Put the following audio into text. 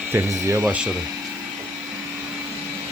Temizliğe başladı.